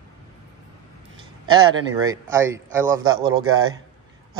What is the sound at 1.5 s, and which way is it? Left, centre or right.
Speech, centre.